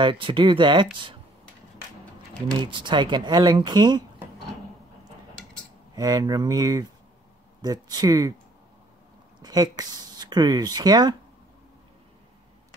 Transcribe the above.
To do that, you need to take an Allen key and remove the two hex screws here.